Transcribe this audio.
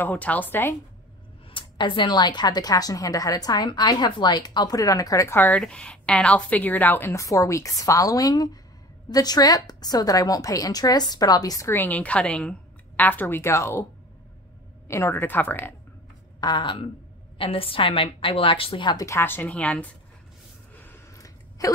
A hotel stay, as in like had the cash in hand ahead of time. I have like, I'll put it on a credit card and I'll figure it out in the 4 weeks following the trip so that I won't pay interest, but I'll be screwing and cutting after we go in order to cover it. And this time I will actually have the cash in hand.